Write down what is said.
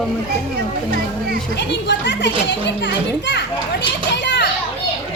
ಮತ್ತು ನಮ್ಮ ಅಕ್ಕನ ಮಗ, ನಮ್ಮ ಶೆಟ್ಟಿ ಇಬ್ಬರು ಕರ್ಕೊಂಡು ಹೋಗಿದ್ದಾರೆ.